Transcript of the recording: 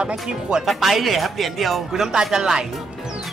แม่งคีบขวดสไปซ์เลยครับเหรียญเดียวกูน้ำตาจะไหล